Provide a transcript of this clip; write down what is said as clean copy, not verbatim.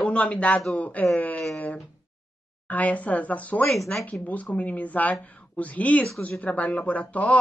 O nome dado a essas ações, né, que buscam minimizar os riscos de trabalho